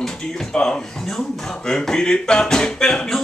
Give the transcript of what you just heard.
No, no.